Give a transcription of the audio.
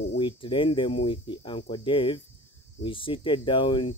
We trained them with Uncle Dave. We sit down.